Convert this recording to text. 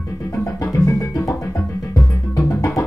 (no speech)